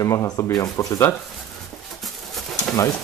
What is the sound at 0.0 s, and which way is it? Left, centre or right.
Speech, left.